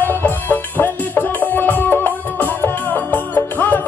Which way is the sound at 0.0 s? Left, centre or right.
Left.